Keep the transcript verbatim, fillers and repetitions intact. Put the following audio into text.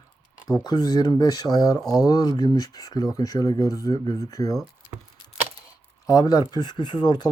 dokuz yüz yirmi beş ayar ağır gümüş püskülü. Bakın şöyle gözü, gözüküyor. Abiler püskülsüz orta.